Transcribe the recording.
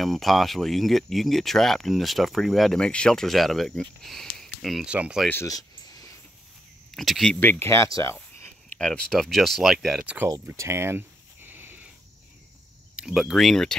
Possibly. You can get trapped in this stuff pretty bad. They make shelters out of it in some places to keep big cats out of stuff just like that. It's called rattan. But green rattan.